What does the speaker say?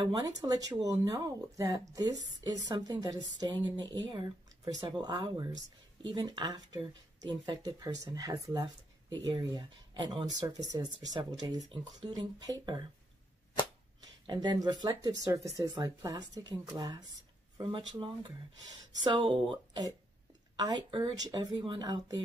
I wanted to let you all know that this is something that is staying in the air for several hours, even after the infected person has left the area and on surfaces for several days, including paper. And then reflective surfaces like plastic and glass for much longer. So I urge everyone out there.